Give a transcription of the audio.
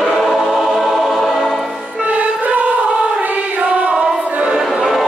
The glory of the